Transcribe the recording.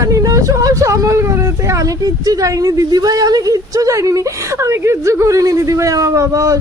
জানি না, সব সামাল করেছে। আমি কিচ্ছু জানিনি দিদিভাই, আমি কিচ্ছু জানিনি, আমি কিচ্ছু করিনি দিদিভাই। আমার বাবা।